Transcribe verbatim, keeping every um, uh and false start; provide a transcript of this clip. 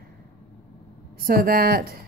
so that